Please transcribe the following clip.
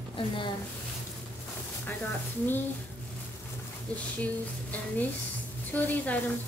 And then I got me the shoes, and these two of these items.